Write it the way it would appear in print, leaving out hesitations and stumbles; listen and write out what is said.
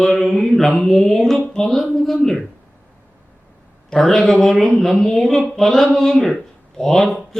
வரும் நம்மோடு பல முகங்கள், பழக வரும் நம்மோடு பல முகங்கள், பார்த்து.